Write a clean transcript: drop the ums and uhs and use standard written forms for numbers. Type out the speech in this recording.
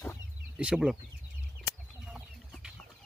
Iso blo pi.